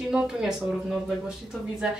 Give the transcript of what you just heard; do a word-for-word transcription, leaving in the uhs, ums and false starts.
No tu nie są równe odległości, to widzę.